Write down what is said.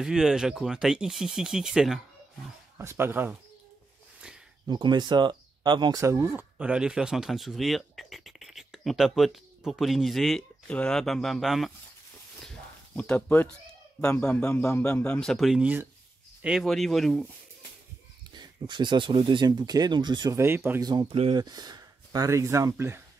Vu Jaco, hein, taille XXXXL. Hein. Ah, c'est pas grave. Donc on met ça avant que ça ouvre. Voilà, les fleurs sont en train de s'ouvrir. On tapote pour polliniser. Et voilà, bam bam bam. On tapote. Bam bam bam bam bam bam, ça pollinise. Et voilà, voilà. Donc je fais ça sur le deuxième bouquet. Donc je surveille, par exemple.